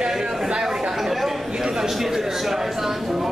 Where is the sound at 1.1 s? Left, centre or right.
Centre.